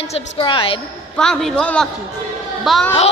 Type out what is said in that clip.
And subscribe. Bombi Monkey. Bomb.